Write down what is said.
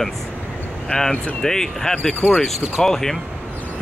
And they had the courage to call him.